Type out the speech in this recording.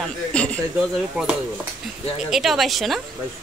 এটাও 2200 না?